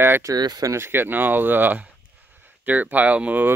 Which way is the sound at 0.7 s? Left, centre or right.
Right.